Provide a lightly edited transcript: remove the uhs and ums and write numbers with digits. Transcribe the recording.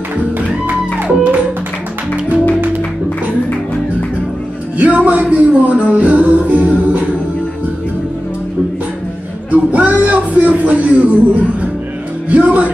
You make me wanna love you the way I feel for you. You make